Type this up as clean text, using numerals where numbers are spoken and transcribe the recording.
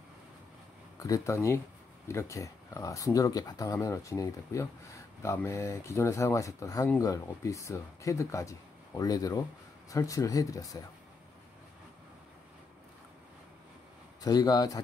그랬더니 이렇게 순조롭게 바탕화면으로 진행이 됐고요. 그 다음에 기존에 사용하셨던 한글, 오피스, 캐드까지 원래대로 설치를 해드렸어요. 저희가